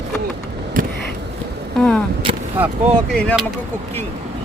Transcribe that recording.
അപ്പോൾ ഓക്കെ, ഇനി നമുക്ക് കുക്കിംഗ്.